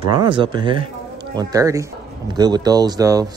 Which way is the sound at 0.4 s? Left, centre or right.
Centre.